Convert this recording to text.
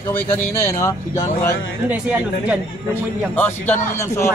Kaway kanina eh, no? Si John Wright. Hindi, si ano, si John, yung Williams. Oh, si John Williams. Oh.